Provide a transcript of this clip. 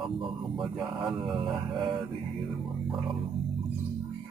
اللهم اجعل هذه المقبرة.